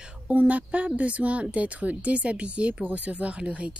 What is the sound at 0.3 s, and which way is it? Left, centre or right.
Speech, right.